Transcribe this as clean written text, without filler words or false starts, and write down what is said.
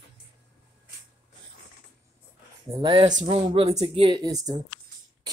The last room really to get is the